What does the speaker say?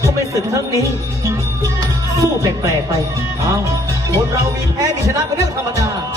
ทำไมศึกครั้งนี้ สู้แปลกๆไป เอาคนเรามีแพ้มีชนะเป็นเรื่องธรรมดา